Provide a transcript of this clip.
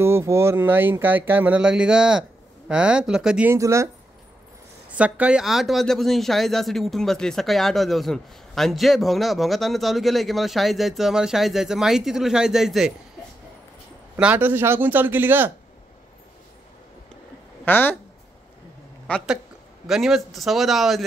2 4 9 काय काय म्हणायला लागली का? हां, तुला कधी येईन? तुला सकाळी 8 वाजल्यापासून ही शाळेत जायसाठी उठून बसले, सकाळी 8 वाजल्यापासून. आणि जे भोंगताना चालू केलंय की मला शाळेत जायचं, मला शाळेत जायचं, माहिती तुला शाळेत जायचंय, पण 8 वाजता शाळा कोण चालू केली का? हां, आत्ता गनिमत 10:15 वाजले.